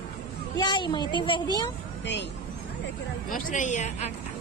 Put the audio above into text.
E aí, mãe, tem verdinho? Tem. Mostra aí a.